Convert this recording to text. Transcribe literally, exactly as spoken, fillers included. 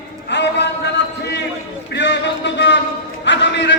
আহ্বান জানাচ্ছি। প্রিয় বন্ধুগণ, আগামীর।